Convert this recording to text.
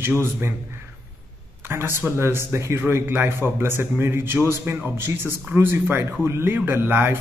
Josbin, and as well as the heroic life of Blessed Mary Josbin of Jesus Crucified, who lived a life